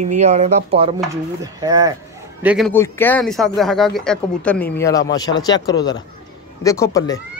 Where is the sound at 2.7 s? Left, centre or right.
Centre.